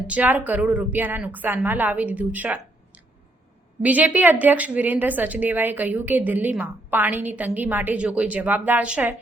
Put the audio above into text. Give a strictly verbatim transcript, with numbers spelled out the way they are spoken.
હજાર કરોડ રૂપિયાના નુકસાનમાં લાવી દીધું છે. બીજેપી અધ્યક્ષ વિરેન્દ્ર સચદેવાએ કહ્યું કે દિલ્હીમાં પાણીની તંગી માટે જો કોઈ જવાબદાર છે.